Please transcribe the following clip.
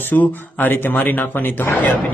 શું આ રીતે મારી નાખવાની ધમકી આપીને.